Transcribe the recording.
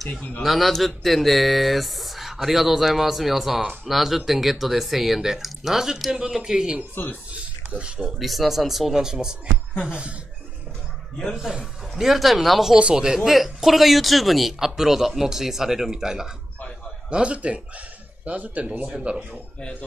景品が。 70点です。ありがとうございます、皆さん。70点ゲットです、1000円で。70点分の景品。そうです。じゃあちょっと、リスナーさん相談しますね。リアルタイムですか？リアルタイム生放送で、で、これが YouTube にアップロード、後にされるみたいな。はいはい。 70点。70点どの辺だろう。